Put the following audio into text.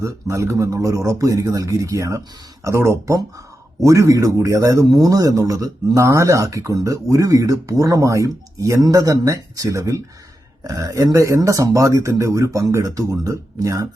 നൽകുമെന്നുള്ളൊരു ഉറപ്പ് എനിക്ക് നൽകിയിരിക്കുകയാണ്. അതോടൊപ്പം ഒരു വീട് കൂടി, അതായത് 3 എന്നുള്ളത് 4 ആക്കിക്കൊണ്ട് ഒരു വീട് പൂർണ്ണമായും എന്റെ തന്നെ ചിലവിൽ എന്റെ സമ്പാദ്യത്തിന്റെ ഒരു പങ്കെടുത്തുകൊണ്ട് ഞാൻ